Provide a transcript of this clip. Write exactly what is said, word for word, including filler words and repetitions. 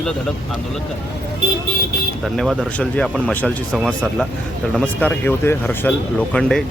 धडक आंदोलन करणार. धन्यवाद हर्षलजी, आपण मशालशी संवाद साधला. तर नमस्कार, हे होते हर्षल लोखंडे.